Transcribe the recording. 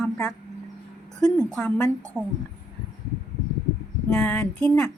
ามรัก ขึ้นถึงความมั่นคง งานที่หนัก